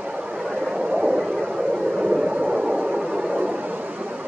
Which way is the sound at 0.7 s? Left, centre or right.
Centre.